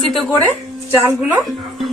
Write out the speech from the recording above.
করে চালগুলো।